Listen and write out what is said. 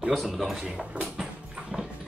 有什么东西？